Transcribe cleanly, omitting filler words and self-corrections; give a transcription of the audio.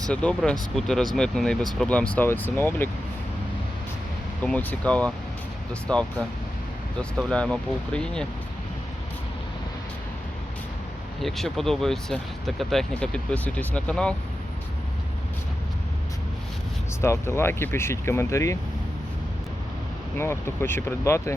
Все добре, скутер розмитнений, без проблем ставиться на облік. Кому цікава доставка, доставляємо по Україні. Якщо подобається така техніка, підписуйтесь на канал. Ставте лайки, пишіть коментарі. Ну а хто хоче придбати,